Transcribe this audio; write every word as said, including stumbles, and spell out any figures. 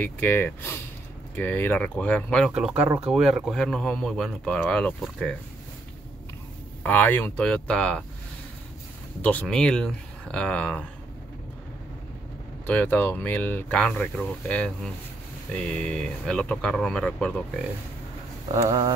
Que, que ir a recoger. Bueno, que los carros que voy a recoger no son muy buenos para grabarlos porque hay un Toyota dos mil, uh, Toyota dos mil Camry creo que es, y el otro carro no me recuerdo qué es. Uh,